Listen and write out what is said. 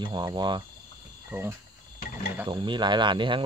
ยี่ห้อบ่ ถุงนี่ละ ถุงมีหลายร้านนี่ ทาง